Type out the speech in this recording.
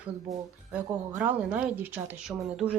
Футбол, у якого грали навіть дівчата, що мене дуже.